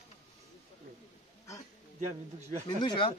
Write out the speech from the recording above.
འདི་ཡང་མི་འདུག་ཞུ། མི་འདུག་ཞུ།